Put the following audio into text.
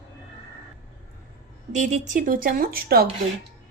দিয়ে দিচ্ছি 2 চামচ টক দই।